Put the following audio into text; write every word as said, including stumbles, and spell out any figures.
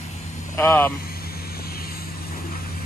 Um,